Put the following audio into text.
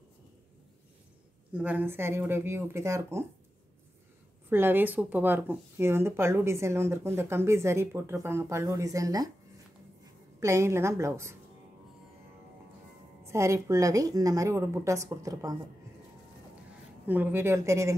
இந்த பாருங்கள், சாரியோட வியூ இப்படி தான் இருக்கும். ஃபுல்லாகவே சூப்பராக இருக்கும். இது வந்து பல்லு டிசைனில் வந்திருக்கும். இந்த கம்பி சரி போட்டிருப்பாங்க பல்லு டிசைனில். ப்ளைனில் தான் ப்ளவுஸ். சாரீ ஃபுல்லாகவே இந்த மாதிரி ஒரு புட்டாஸ் கொடுத்துருப்பாங்க. உங்களுக்கு வீடியோவில் தெரியுதுங்க.